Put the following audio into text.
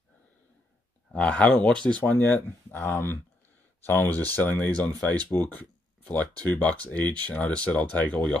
I haven't watched this one yet. Someone was just selling these on Facebook for like $2 each, and I just said I'll take all your